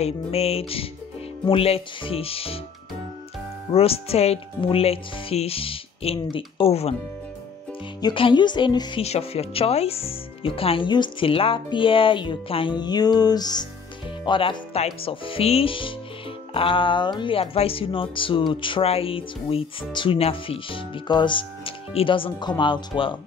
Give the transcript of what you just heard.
Made mullet fish, roasted mullet fish in the oven. You can use any fish of your choice. You can use tilapia, you can use other types of fish. I only advise you not to try it with tuna fish because it doesn't come out well.